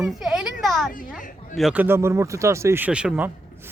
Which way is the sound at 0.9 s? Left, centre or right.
Left.